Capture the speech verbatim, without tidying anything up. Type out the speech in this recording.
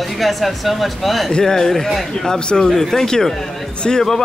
You guys have so much fun. Yeah, absolutely. Thank you. See you. Bye bye.